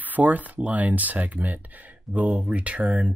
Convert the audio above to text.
Fourth line segment will return